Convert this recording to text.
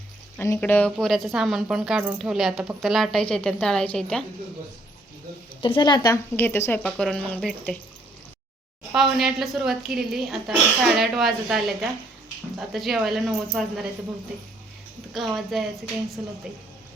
आणि इकडं पोऱ्याचं सामान पण काढून ठेवले, आता फक्त लाटायच्या त्या आणि तळायच्या त्या. तर चला, आता घेते स्वयंपाक करून, मग भेटते. 7:45ला सुरुवात केलेली, आता 8:30 वाजत आल्या त्या. आता जेवायला 9च वाजणार आहे तर बहुतेक. आता गावात जायचं कॅन्सल होते.